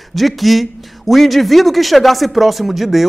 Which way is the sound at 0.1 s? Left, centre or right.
Centre.